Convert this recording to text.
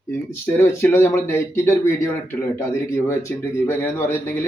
ഇൻസ്റ്റയിൽ വെച്ചുള്ളത് നമ്മൾ നൈറ്റിന്റെ ഒരു വീഡിയോ ആണ് ഇട്ടുള്ളത് കേട്ടോ. അതിൽ ഗിവ് വെച്ചിട്ടുണ്ട്. ഗിവ് എങ്ങനെയെന്ന് പറഞ്ഞിട്ടുണ്ടെങ്കിൽ.